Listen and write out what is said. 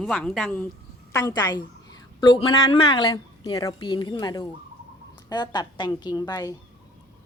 หวังดังตั้งใจ ปลูกมานานมากเลย เนี่ยเราปีนขึ้นมาดู แล้วก็ตัดแต่งกิ่งใบ